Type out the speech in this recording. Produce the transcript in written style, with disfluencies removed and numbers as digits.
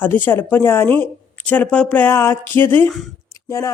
അത് ചിലപ്പോൾ അത് പ്ലേ ആക്കിയത് ഞാൻ.